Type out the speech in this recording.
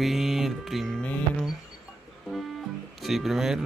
El primero. Sí, primer.